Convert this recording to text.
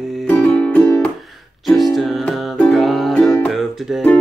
Just another product of today.